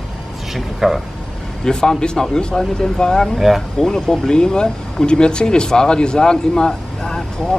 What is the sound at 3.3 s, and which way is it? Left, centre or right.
Speech, centre.